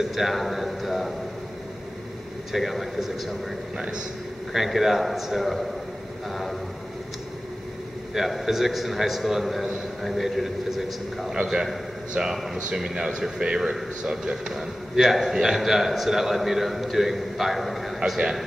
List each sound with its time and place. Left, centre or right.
0.0 s a man's voice: centre
2.5 s a man's voice: centre
3.7 s speech: centre
4.6 s a man's voice: centre
8.1 s a man's voice: centre